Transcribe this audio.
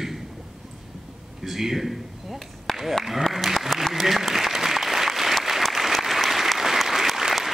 Is he here? Yes. Yeah. All right.